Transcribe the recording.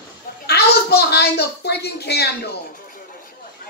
I was behind the freaking candle.